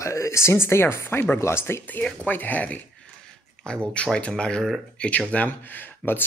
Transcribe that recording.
Since they are fiberglass, they are quite heavy. I will try to measure each of them, but